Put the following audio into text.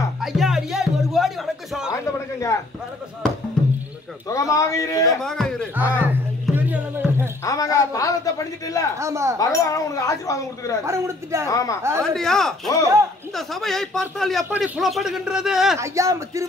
ஐயா அடியே ஒரு கோடி வணக்கம் சுவாமி. ஆழ்ந்த வணக்கங்க. வணக்கம் சுவாமி. சுகமாக இரு. சுகமாக இரு. ஆமாங்க, பாதத்தை பணிஞ்சிட்டு இல்ல. ஆமா. பகவான் உனக்கு ஆசீர்வாதம் கொடுத்துக்கிறாரு. வரம் கொடுத்துட்டார். ஆமா. பாண்டியா, இந்த சபையை பார்த்தால் எப்படி புலப்படுகின்றது? ஐயா, திரு.